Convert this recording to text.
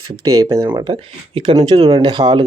50 అయిపోయింది అనమాట. ఇక్కడ నుంచి చూడండి హాల్.